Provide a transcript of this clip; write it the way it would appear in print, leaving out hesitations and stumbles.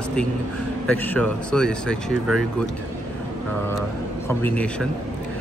Texture, so it's actually very good combination.